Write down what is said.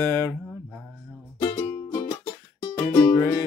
There on my own in the great.